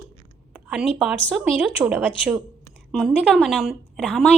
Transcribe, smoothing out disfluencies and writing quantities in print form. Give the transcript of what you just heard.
అన్ని పార్ట్స్ మీరు చూడవచ్చు. ముందుగా మనం రామాయణ.